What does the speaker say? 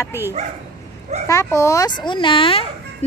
Tapos, una,